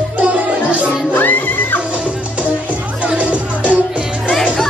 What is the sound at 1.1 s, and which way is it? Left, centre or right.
Music, left.